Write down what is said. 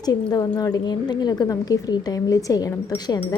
ചിന്ത വന്നു തുടങ്ങി, എന്തെങ്കിലുമൊക്കെ നമുക്ക് ഈ ഫ്രീ ടൈമിൽ ചെയ്യണം. പക്ഷേ എന്താ